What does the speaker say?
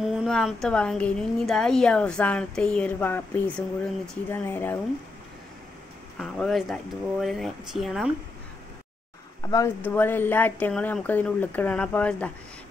മൂന്നാമത്തെ ഭാഗം കഴിഞ്ഞു. ഇനി ഇതാ ഈ അവസാനത്തെ ഈ ഒരു പീസും കൂടി ഒന്ന് ചെയ്താൽ നേരാകും. അപ്പോൾ ഇതുപോലെ ചെയ്യണം. അപ്പോൾ ഇതുപോലെ എല്ലാ അറ്റങ്ങളും നമുക്കതിനുള്ളിൽ ഇടണം. അപ്പോൾ ഇതാ.